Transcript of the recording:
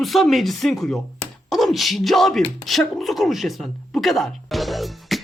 Ulusal Meclisi'ni kuruyor. Adam Çinci abi. Çakmamızı kurmuş resmen. Bu kadar.